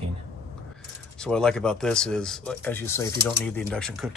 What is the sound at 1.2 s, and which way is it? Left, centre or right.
Speech, centre.